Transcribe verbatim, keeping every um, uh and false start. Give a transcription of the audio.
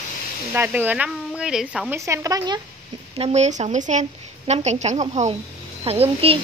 Dài từ năm mươi đến sáu mươi xăng ti mét các bác nhé. năm mươi đến sáu mươi xăng ti mét, năm cánh trắng hồng hồng, hàng ngâm ki.